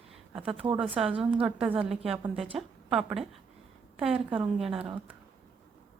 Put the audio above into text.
आता थोडंसं अजून घट्ट झालं की आपण त्याच्या पापड्या तयार करून घेणार आहोत.